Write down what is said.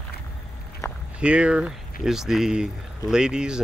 Here is the ladies'